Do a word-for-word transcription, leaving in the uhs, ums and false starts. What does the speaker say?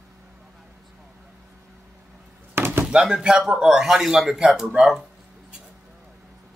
Lemon pepper or honey lemon pepper, bro?